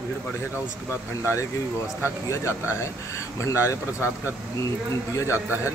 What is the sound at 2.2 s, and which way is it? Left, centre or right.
Speech, left.